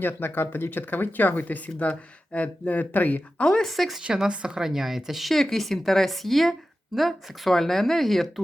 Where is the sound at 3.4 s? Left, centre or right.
Centre.